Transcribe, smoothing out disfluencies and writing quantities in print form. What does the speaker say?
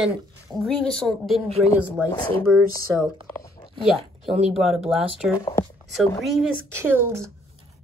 And Grievous didn't bring his lightsabers, so yeah, he only brought a blaster. So Grievous killed.